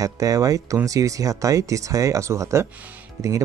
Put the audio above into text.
70 327 36 87. ඉතින් ඊට